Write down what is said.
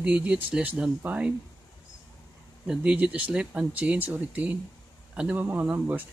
Digits less than 5. The digit is left unchanged or retained. Ano ba mga numbers?